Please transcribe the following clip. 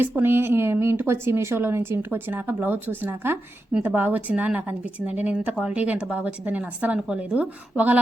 తీసుకుని మీ ఇంటికి వచ్చి మీషోలో నుంచి ఇంటికి వచ్చినాక బ్లౌజ్ చూసినాక ఇంత బాగా వచ్చిందా అని నాకు అనిపించిందండి. నేను ఇంత క్వాలిటీగా ఇంత బాగా వచ్చిందని నేను అస్సలు అనుకోలేదు. ఒకలా.